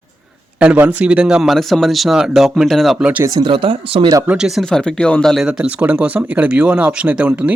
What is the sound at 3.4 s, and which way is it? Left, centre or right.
Speech, right.